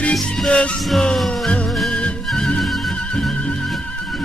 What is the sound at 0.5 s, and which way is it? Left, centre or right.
Music, centre.